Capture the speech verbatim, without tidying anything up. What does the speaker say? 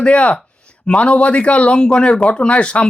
দেয়া মানবাধিকার লঙ্ঘনের ঘটনায়।